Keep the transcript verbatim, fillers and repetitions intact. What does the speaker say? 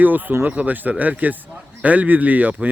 Olsun arkadaşlar. Herkes el birliği yapın.